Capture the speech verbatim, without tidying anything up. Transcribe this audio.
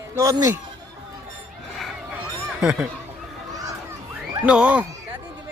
Look at me. No.